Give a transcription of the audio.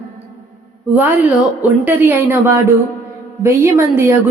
వారిలో ఒంటరి అయిన వాడు 1000 మంది.